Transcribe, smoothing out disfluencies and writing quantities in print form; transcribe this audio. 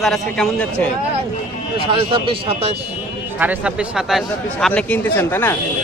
আজকে কেমন যাচ্ছে? 26.5 27। 26.5 27। আপনি কিনতেছেন তাই না?